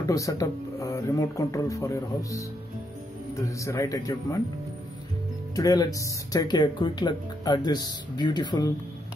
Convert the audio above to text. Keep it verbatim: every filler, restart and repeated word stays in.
To set up a remote control for your house. This is the right equipment. Today let's take a quick look at this beautiful.